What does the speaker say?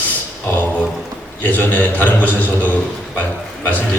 뭐 예전에 다른 곳에서도 말씀드린.